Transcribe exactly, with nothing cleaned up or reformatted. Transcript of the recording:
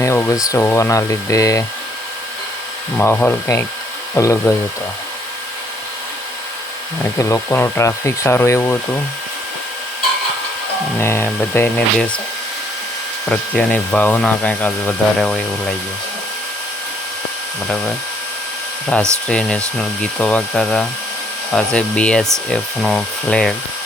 August હોવાના લીધે માહોલ કંઈક અલગ જ હતો, કારણ કે લોકોનું ટ્રાફિક સારું એવું હતું અને બધાને દેશ પ્રત્યેની ભાવના કંઈક આજ વધારે હોય એવું લાગ્યું. બરાબર, રાષ્ટ્રીય નેશનલ ગીતો વાગતા હતા. આજે બીએસએફનો ફ્લેગ.